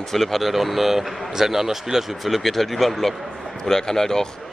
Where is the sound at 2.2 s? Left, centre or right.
Centre.